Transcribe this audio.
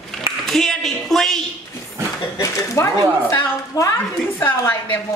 Candy, please. Why do you sound like that voice?